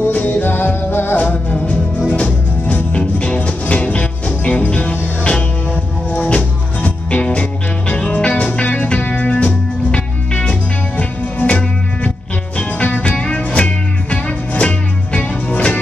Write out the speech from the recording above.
De la lana.